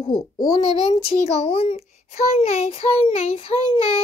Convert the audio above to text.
오늘은 즐거운 설날, 설날, 설날.